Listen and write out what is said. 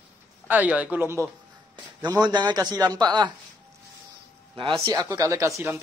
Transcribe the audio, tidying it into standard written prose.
Ayo, aku lombong. Lombong jangan kasih lampak lah. Nasib aku kalau kasih lampak.